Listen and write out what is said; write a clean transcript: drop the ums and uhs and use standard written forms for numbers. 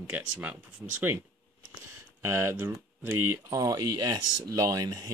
Get some output from the screen. The RES line.